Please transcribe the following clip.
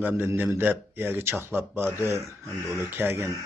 ئەمدى نېمە دەپ يەرگە چاقلاپ باردى، ئەمدى ئۇلار كەلگەن.